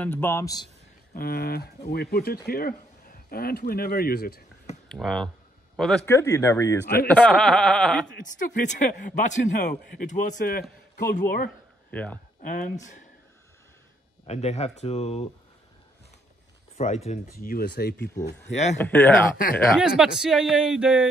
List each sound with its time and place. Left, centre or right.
0.0 s speech: centre
1.1 s speech: left
4.8 s a man's voice: centre
8.2 s speech: left
9.6 s speech: left
10.0 s speech: left
11.9 s speech: centre
12.4 s speech: left
14.2 s speech: left
16.7 s speech: left
17.5 s speech: left
18.5 s speech: left
18.8 s a man's voice: centre